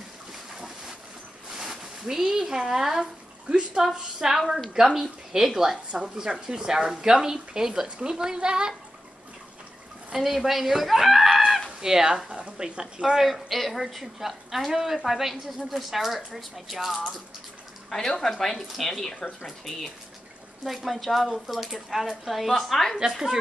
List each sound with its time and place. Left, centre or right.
1.5 s a sound: centre
2.7 s a woman's voice: centre
10.1 s speech: centre
11.8 s a woman's voice: centre
12.5 s a woman's voice: right
13.2 s a woman's voice: centre
17.8 s a woman's voice: centre
22.5 s speech: centre
22.9 s a woman's voice: centre